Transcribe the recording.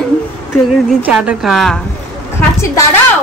তোকে কি চাটা খা। খাচ্ছি, দাঁড়াও।